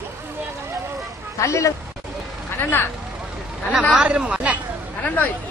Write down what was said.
சல்லில கண்ணா. அண்ணா மாறிடுங்க அண்ணா. கண்ணண்டோய்.